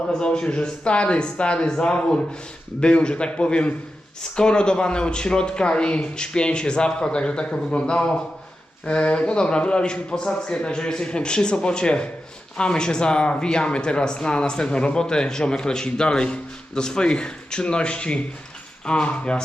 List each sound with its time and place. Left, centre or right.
0.1 s speech: left